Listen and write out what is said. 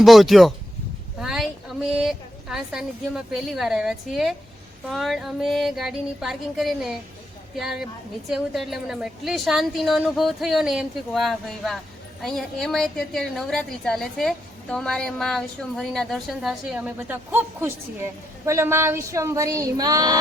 અનુભવ થયો? ભાઈ, અમે આ સાનિધ્યમાં પહેલી વાર આવ્યા છીએ, પણ અમે ગાડીની પાર્કિંગ કરીને ત્યારે નીચે ઉતરે એટલે અમને આમ એટલી શાંતિનો અનુભવ થયો ને એમ થયું કે વાહ ભાઈ વાહ. અહીંયા એમાંય તે અત્યારે નવરાત્રિ ચાલે છે, તો અમારે મા વિશ્વંભરીના દર્શન થશે. અમે બધા ખૂબ ખુશ છીએ. બોલો મા વિશ્વંભરી મા.